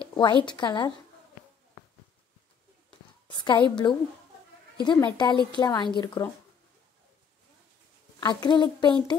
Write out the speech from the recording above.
White colour, sky blue, இது மெட்டாலிக்கில் வாங்கியிருக்கிறோம். Acrylic paint.